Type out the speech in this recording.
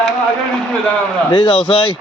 দেই যাও চাই।